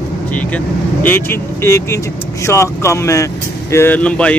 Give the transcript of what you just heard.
ठीक है। 1 इंच शाख कम है लंबाई।